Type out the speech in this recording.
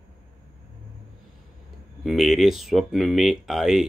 मेरे स्वप्न में आए।